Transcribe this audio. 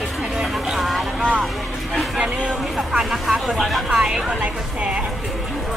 ลิปให้ด้วยนะคะ แล้วก็ อย่าลืมที่สำคัญนะคะ กด subscribe กดไลค์กดแชร์ให้คลิปนี้ด้วย